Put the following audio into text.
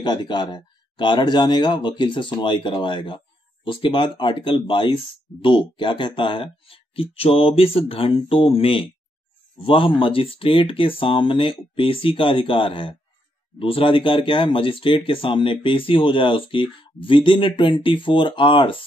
का अधिकार है। कारण जानेगा, वकील से सुनवाई करवाएगा। उसके बाद आर्टिकल 22(2) क्या कहता है कि 24 घंटों में वह मजिस्ट्रेट के सामने पेशी का अधिकार है। दूसरा अधिकार क्या है, मजिस्ट्रेट के सामने पेशी हो जाए उसकी with in 24 hours.